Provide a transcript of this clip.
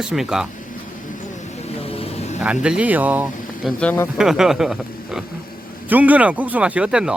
십니까? 안 들리요. 괜찮았어요. 준규는 국수 맛이 어땠노?